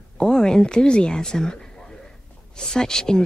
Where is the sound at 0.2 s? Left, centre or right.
Left.